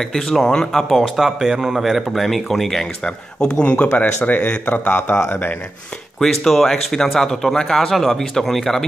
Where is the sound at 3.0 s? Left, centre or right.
Centre.